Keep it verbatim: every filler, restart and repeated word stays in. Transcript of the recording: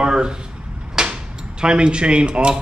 Our timing chain off.